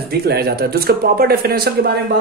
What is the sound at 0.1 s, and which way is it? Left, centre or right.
Speech, right.